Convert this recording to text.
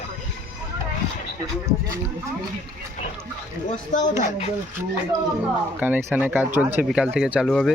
কানেকশানের কাজ চলছে, বিকাল থেকে চালু হবে।